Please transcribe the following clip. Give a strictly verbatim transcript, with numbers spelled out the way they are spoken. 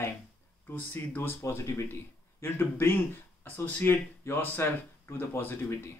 To see those positivity. You need to bring, associate yourself to the positivity.